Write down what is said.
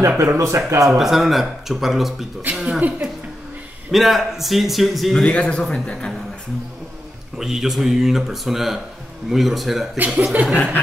Pero no se acaba. Se empezaron a chupar los pitos. Ah. Mira, sí. No digas eso frente a Calabacín. Oye, yo soy una persona muy grosera. ¿Qué te pasa?